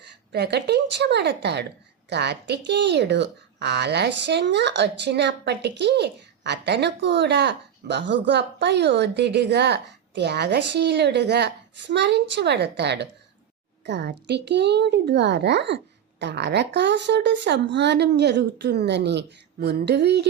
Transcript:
ప్రకటించబడతాడు. కార్తికేయుడు ఆలస్యంగా వచ్చినప్పటికీ అతను కూడా బహుగొప్ప యోధుడిగా, త్యాగశీలుడిగా స్మరించబడతాడు. కార్తికేయుడి ద్వారా తారకాసురుడు సంహారం జరుగుతుందని ముందు.